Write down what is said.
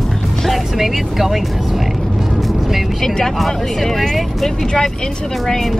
Like, so maybe it's going this way. So maybe we should go the opposite way. But if we drive into the rain,